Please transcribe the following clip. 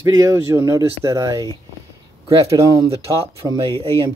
Videos, you'll notice that I grafted on the top from a AM.